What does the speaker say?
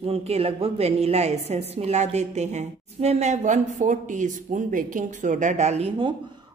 के लगभग vanilla essence मिला देते हैं। इसमें मैं 1/4 teaspoon baking soda डाली हूँ।